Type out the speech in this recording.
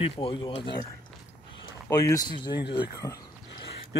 People go in there. Oh, you see things to the.